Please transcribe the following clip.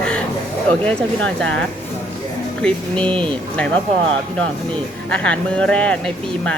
โอเคจ้าพี่น้องจ้า คลิปนี้ไหนมาพอพี่น้องท่านี้อาหารมื้อแรกในปีใหม่